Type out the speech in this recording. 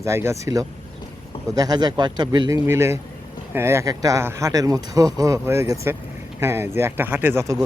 জায়গা ছিল। তো দেখা যায় কয়েকটা বিল্ডিং মিলে এক একটা হাটের মতো হয়ে গেছে। হ্যাঁ, যে একটা হাটে যত।